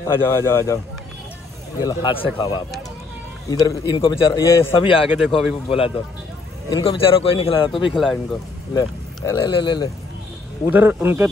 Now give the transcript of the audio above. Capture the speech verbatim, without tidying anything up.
आ जाओ आ जाओ आ जाओ, ये लो हाथ से खाओ आप। इधर इनको बेचारा, ये सभी आगे देखो, अभी बोला तो इनको बेचारा कोई नहीं खिला रहा, तू भी खिला इनको। ले ले ले ले ले। उधर उनके।